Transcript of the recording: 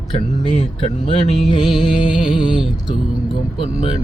கண்ணே கண்மணியே தூங்கும் பொன்மணி.